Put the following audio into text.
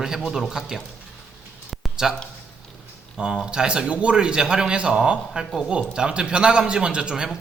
해보도록 할게요. 자, 해서 요거를 이제 활용해서 할 거고, 자, 아무튼 변화 감지 먼저 좀 해볼게요.